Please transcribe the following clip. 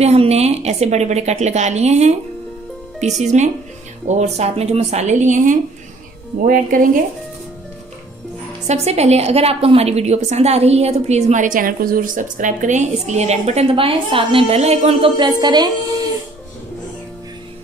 हमने ऐसे बड़े बड़े कट लगा लिए हैं पीसीज में, और साथ में जो मसाले लिए हैं वो ऐड करेंगे। सबसे पहले अगर आपको हमारी वीडियो पसंद आ रही है तो प्लीज़ हमारे चैनल को ज़रूर सब्सक्राइब करें। इसके लिए रेड बटन दबाएं, साथ में बेल आइकॉन को प्रेस करें।